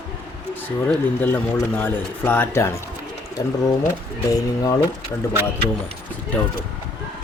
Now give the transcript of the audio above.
Sorry, ലിന്റലിന്റെ മുകളിൽ 4 വരി ഫ്ലാറ്റാണ്. 2 റൂമും ഡൈനിങ് ഹാളും 2 ബാത്റൂമും സിറ്റ് ഔട്ടും.